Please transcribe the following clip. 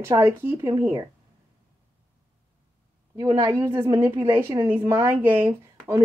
Try to keep him here. You will not use this manipulation and these mind games on